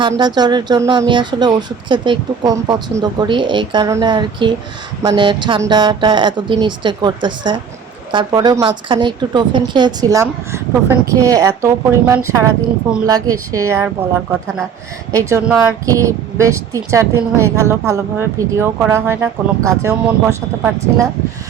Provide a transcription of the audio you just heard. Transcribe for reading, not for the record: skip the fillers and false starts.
ঠান্ডা জ্বরের জন্য আমি আসলে ওষুধ খেতে একটু কম পছন্দ করি, এই কারণে আর কি মানে ঠান্ডাটা এতদিন স্টে করতেছে। তারপরেও মাঝখানে একটু টোফেন খেয়েছিলাম। টোফেন খেয়ে এত পরিমাণ সারাদিন ঘুম লাগে সে আর বলার কথা না। এই জন্য আর কি বেশ 3-4 দিন হয়ে গেল ভালোভাবে ভিডিও করা হয় না, কোনো কাজেও মন বসাতে পারছি না।